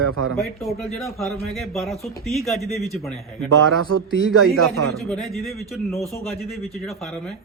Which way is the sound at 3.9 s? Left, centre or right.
Right.